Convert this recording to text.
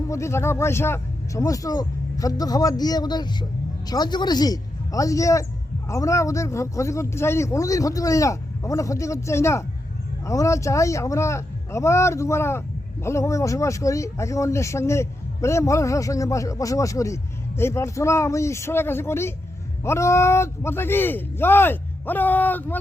সম্পত্তি, টাকা পয়সা, সমস্ত খাদ্য খাবার দিয়ে ওদের সাহায্য করেছি। আজকে আমরা ওদের ক্ষতি করতে চাইনি, কোনোদিন ক্ষতি করি না, আমরা ক্ষতি করতে চাই না। আমরা চাই আমরা আবার দুবারা ভালোভাবে বসবাস করি, একে অন্যের সঙ্গে প্রেম ভালোবাসার সঙ্গে বসবাস করি। এই প্রার্থনা আমি ঈশ্বরের কাছে করি। ভারত মাতা কি জয়! ভারত।